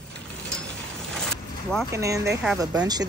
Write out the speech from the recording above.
Walking in, they have a bunch of